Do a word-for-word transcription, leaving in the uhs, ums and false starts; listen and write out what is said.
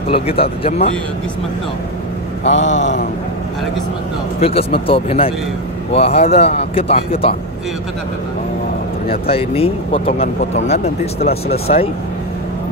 Kalau kita تجمع. Iya, قسم الثوب. Ah. على قسم الثوب. في قسم الثوب هناك. أيوه. وهذا قطع قطع. Iya, قطع قطع. Oh, ternyata ini potongan-potongan nanti setelah selesai.